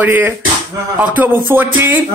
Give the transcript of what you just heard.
Here, October 14th.